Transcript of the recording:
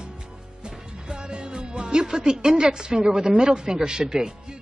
You put the index finger where the middle finger should be.